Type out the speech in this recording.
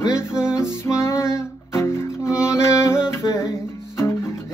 With a smile on her face.